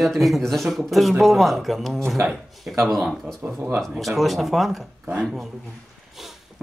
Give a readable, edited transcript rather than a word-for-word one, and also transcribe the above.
Я тобі за що купив? Це ж за те й продав. болванка, ну. Чекай, яка болванка? Осколочно-фугасна. Яка ж болванка? Осколочна фуганка? Конечно.